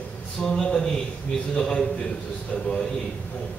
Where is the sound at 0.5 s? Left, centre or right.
Centre.